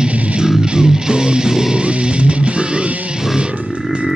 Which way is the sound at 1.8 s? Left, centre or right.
Right.